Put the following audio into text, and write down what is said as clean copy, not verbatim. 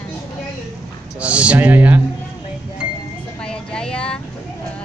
Selalu jaya ya. Supaya jaya.